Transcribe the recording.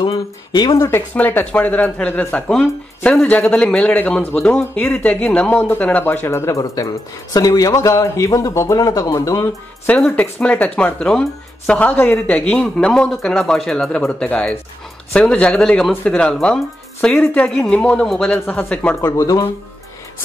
ಈ ಒಂದು ಟೆಕ್ಸ್ಟ್ ಮೇಲೆ ಟಚ್ ಮಾಡಿದ್ರೆ ಅಂತ ಹೇಳಿದ್ರೆ ಸಾಕು. ಸೊ ಒಂದು ಜಾಗದಲ್ಲಿ ಮೇಲ್ಗಡೆ ಗಮನಿಸಬಹುದು, ಈ ರೀತಿಯಾಗಿ ನಮ್ಮ ಒಂದು ಕನ್ನಡ ಭಾಷೆಯಲ್ಲಾದ್ರೆ ಬರುತ್ತೆ. ಸೊ ನೀವು ಯಾವಾಗ ಈ ಒಂದು ಬಬಲ್ ಅನ್ನು ತಗೊಂಬಂದು ಸೊ ಒಂದು ಟೆಕ್ಸ್ಟ್ ಮೇಲೆ ಟಚ್ ಮಾಡ್ತಿರೋ, ಸೊ ಆಗ ಈ ರೀತಿಯಾಗಿ ನಮ್ಮ ಒಂದು ಕನ್ನಡ ಭಾಷೆಯಲ್ಲಾದ್ರೆ ಬರುತ್ತೆ ಗಾಯ್ಸ್. ಸೊ ಈ ಒಂದು ಜಾಗದಲ್ಲಿ ಗಮನಿಸ್ತಿದ್ದೀರಾ ಅಲ್ವಾ? ಸೊ ಈ ರೀತಿಯಾಗಿ ನಿಮ್ಮ ಒಂದು ಮೊಬೈಲ್ ಅಲ್ಲಿ ಸಹ ಸೆಟ್ ಮಾಡ್ಕೊಳ್ಬಹುದು.